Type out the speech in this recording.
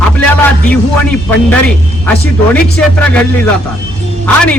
आपल्याला देहू आणि पंढरी अशी दोन्ही क्षेत्र घडली जातात. आणि